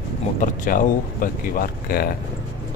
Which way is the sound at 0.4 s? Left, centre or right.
Left.